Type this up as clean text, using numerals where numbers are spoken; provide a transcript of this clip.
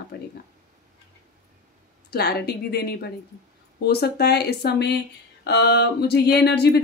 पड़ेगा, क्लैरिटी भी देनी पड़ेगी। हो सकता है इस समय मुझे ये एनर्जी भी।